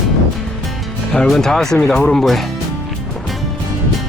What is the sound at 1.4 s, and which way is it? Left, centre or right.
Speech, centre.